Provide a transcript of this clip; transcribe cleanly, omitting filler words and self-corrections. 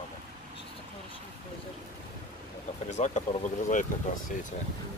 Что такое ручной фрезер? Это фреза, которая выгрызает как раз все эти.